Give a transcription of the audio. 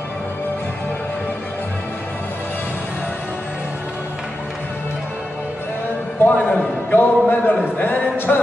And finally, gold medalist and champion.